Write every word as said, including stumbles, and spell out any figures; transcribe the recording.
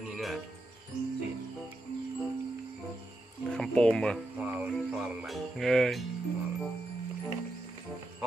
นี่เนื้อ สิ คำโปมเหรอ ห่อห่อบาง เงย ๆห่อ